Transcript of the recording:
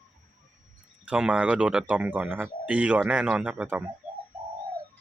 เข้ามาก็โดนอะตอมก่อนนะครับ ตีก่อนแน่นอนครับอะตอม